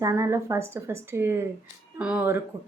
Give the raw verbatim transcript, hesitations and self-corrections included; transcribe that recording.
சேனலில் first first நம்ம ஒரு குக்.